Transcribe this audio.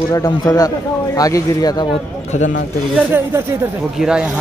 पूरा डंपर आगे गिर गया था बहुत खतरनाक तरीके से, वो गिरा यहाँ।